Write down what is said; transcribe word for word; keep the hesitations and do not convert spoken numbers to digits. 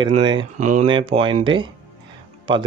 വരുന്നത്? മൂന്ന് പോയിൻറ്റ്.